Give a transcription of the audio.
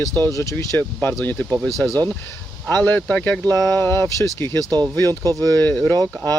Jest to rzeczywiście bardzo nietypowy sezon, ale tak jak dla wszystkich jest to wyjątkowy rok, a